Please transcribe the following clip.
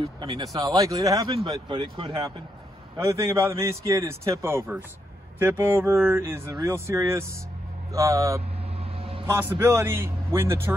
I mean, that's not likely to happen, but it could happen. Another thing about the Miniskid is tip overs. Tip over is a real serious possibility when the